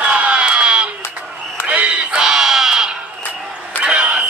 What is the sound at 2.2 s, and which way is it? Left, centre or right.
Crowd, centre.